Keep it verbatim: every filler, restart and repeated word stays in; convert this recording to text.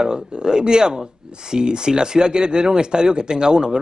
Digamos, si, si la ciudad quiere tener un estadio, que tenga uno, pero